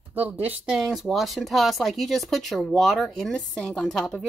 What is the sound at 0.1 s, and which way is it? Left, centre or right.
Speech, right.